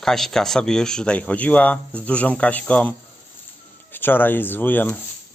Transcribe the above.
Kaśka sobie już tutaj chodziła z dużą Kaśką. Wczoraj z wujem.